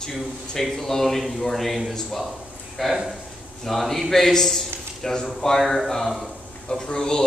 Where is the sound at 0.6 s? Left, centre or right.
Centre.